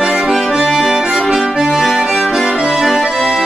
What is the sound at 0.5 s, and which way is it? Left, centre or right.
Accordion, centre.